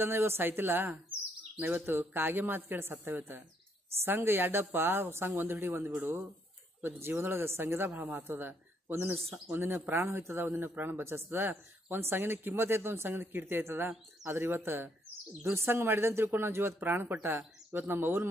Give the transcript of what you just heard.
ಅಂದ್ರೆ ಇವತ್ತು ಸಾಯ್ತಿಲ್ಲ ನಾ. ಇವತ್ತು ಕಾಗೆ ಮಾತು ಕೇಳಿ ಸತ್ತವತ್ತ. ಸಂಘ ಎಡ್ಡಪ್ಪ, ಸಂಘ ಒಂದು ಹಿಡಿ ಒಂದು ಬಿಡು. ಇವತ್ತು ಜೀವನದೊಳಗೆ ಸಂಘದ ಭಾಳ ಮಹತ್ವದ. ಒಂದಿನ ಪ್ರಾಣ ಹೋಯ್ತದ, ಒಂದಿನ ಪ್ರಾಣ ಬಚಸ್ತದ. ಒಂದು ಸಂಘನ ಕಿಮ್ಮತ್ತು ಐತದ, ಒಂದು ಸಂಘದ ಕೀರ್ತಿ ಐತದ. ಆದ್ರೆ ಇವತ್ತು ದುರ್ಸಂಗ ಮಾಡಿದ ಅಂತ ತಿಳ್ಕೊಂಡು ನಾವು ಜೀವತ್ ಪ್ರಾಣ ಕೊಟ್ಟ. ಇವತ್ತು ನಮ್ಮ ಅವ್ವನ.